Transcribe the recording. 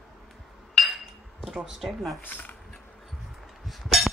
Roasted nuts.